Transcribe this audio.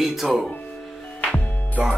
Done.